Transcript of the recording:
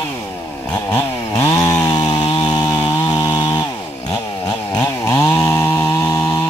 (no speech)